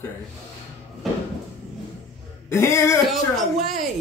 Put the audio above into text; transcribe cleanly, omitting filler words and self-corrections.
Okay. Go away.